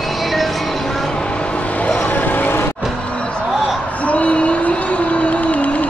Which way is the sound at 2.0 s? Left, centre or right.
Left.